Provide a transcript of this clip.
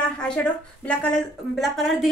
Eyeshadow black colour.